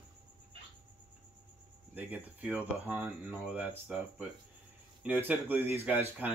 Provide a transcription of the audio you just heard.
They get to feel the hunt and all that stuff. But, you know, typically these guys kind